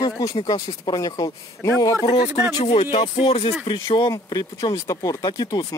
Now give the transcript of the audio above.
Вкусной каши из топора не хавал. Ну, вопрос ключевой. Топор здесь при чем? При чем здесь топор? Так и тут.